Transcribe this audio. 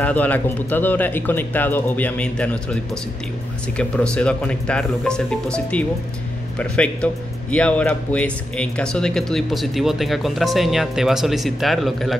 A la computadora y conectado obviamente a nuestro dispositivo. Así que procedo a conectar lo que es el dispositivo. Perfecto. Y ahora pues en caso de que tu dispositivo tenga contraseña, te va a solicitar lo que es la